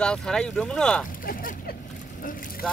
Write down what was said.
জাল ছাড়াই উঠবো না।